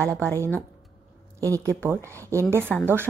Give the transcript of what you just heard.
പറയുന്നു. എനിക്കിപ്പോൾ എന്റെ സന്തോഷം.